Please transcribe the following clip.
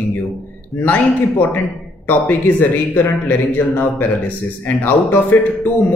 You. Ninth important topic is the recurrent laryngeal nerve paralysis, and out of it two